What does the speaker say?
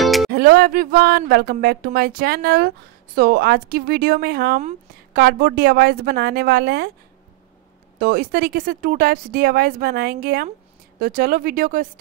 Hello everyone, welcome back to my channel. So आज की video में हम कार्डबोर्ड DIYs बनाने वाले हैं। तो इस तरीके से to types DIYs बनाएंगे हम। तो चलो वीडियो को।